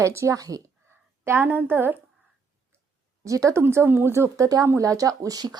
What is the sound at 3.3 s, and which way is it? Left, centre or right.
Speech, right.